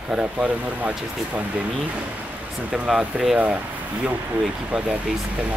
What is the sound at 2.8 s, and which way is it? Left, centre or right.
Speech, centre.